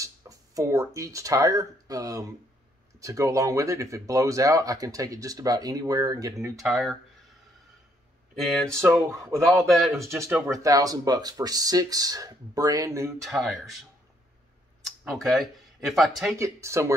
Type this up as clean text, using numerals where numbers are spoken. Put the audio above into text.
For each tire to go along with it. If it blows out, I can take it just about anywhere and get a new tire. And so with all that, it was just over $1,000 for 6 brand new tires. Okay, if I take it somewhere